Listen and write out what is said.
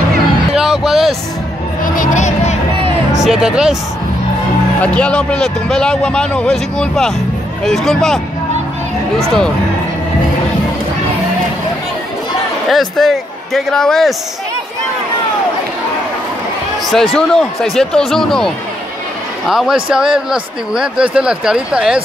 ¿Grado cuál es? 7-3. 7-3. Aquí al hombre le tumbé el agua, mano, fue sin culpa. ¿Me disculpa? Listo. Este, ¿qué grado es? 6-1, 601. Ah, muestre a ver las dibujantes, esta es la carita.